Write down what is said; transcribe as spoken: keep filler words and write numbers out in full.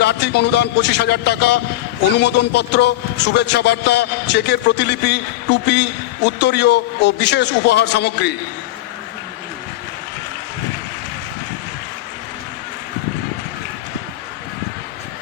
আর্থিক অনুদান পঁচিশ হাজার টাকা, অনুমোদনপত্র, শুভেচ্ছা বার্তা, চেকের প্রতিলিপি, টুপি, উত্তরীয় ও বিশেষ উপহার সামগ্রী।